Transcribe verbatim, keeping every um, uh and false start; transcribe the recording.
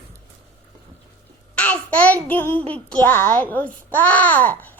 Aslan dümbük ya usta.